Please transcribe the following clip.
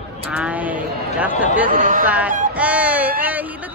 All right, that's the visiting side. Hey, hey, he looking.